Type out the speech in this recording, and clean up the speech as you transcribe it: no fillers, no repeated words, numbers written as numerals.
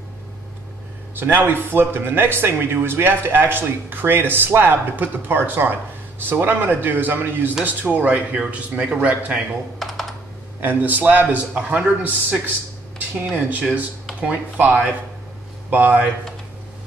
So now we've flipped them. The next thing we do is we have to actually create a slab to put the parts on. So what I'm going to do is I'm going to use this tool right here, which is to make a rectangle. And the slab is 116 inches, 0.5 by